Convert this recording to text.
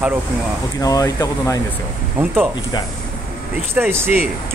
ハロー君は沖縄行ったことないんですよ。本当？行きたい。行きたいし。